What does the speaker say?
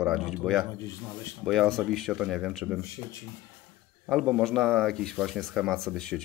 Poradzić, No, bo ja osobiście to nie wiem, czy bym. W sieci. Albo można jakiś właśnie schemat sobie z sieci.